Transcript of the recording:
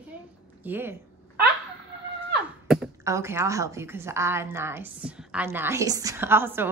Yeah. Ah! Okay, I'll help you because I nice. Also,